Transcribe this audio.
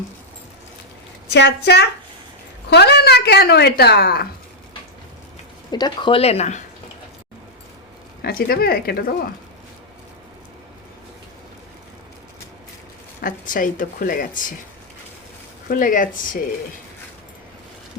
আচ্ছা, খোলে না কেন এটা? এটা খোলে না। কাঁচি দেবে? কেটে দেবো? আচ্ছা, এই তো খুলে গেছে, খুলে গেছে।